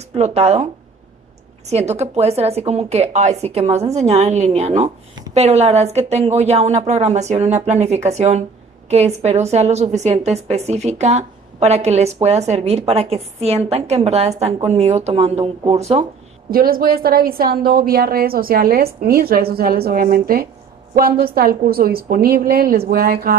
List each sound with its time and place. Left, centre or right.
0.1 s a woman's voice: right
1.7 s a woman's voice: right